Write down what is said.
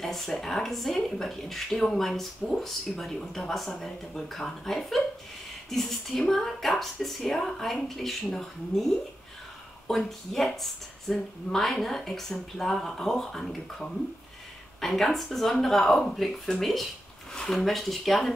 SWR gesehen über die Entstehung meines Buchs über die Unterwasserwelt der Vulkaneifel. Dieses Thema gab es bisher eigentlich noch nie und jetzt sind meine Exemplare auch angekommen. Ein ganz besonderer Augenblick für mich, den möchte ich gerne